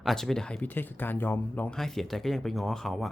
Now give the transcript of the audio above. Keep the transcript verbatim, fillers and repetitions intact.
อาจจะเป็นแต่ไทยพิเทศคือการยอมร้องไห้เสียใจก็ยังไปง้อเขาอะ